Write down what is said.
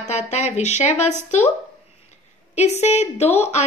आता है विषय वस्तु। इसे दो।